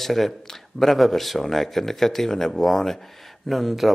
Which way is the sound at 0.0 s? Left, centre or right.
Centre.